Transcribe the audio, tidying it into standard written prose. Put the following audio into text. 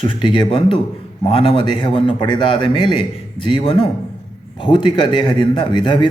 ಸೃಷ್ಟಿಗೆ ಬಂದು ಮಾನವ ದೇಹವನ್ನು ಪಡೆದಾದ ಮೇಲೆ ಜೀವನು ಭೌತಿಕ ದೇಹದಿಂದ ವಿಧ ವಿಧ.